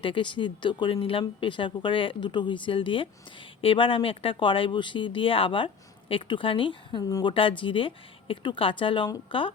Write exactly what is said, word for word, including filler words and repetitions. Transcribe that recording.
এটাকে সিদ্ধ করে নিলাম প্রেশার কুকারে দুটো হুইসেল দিয়ে। এবার আমি একটা কড়াই বসিয়ে দিয়ে আবার একটুখানি গোটা জিরে, একটু কাঁচা লঙ্কা।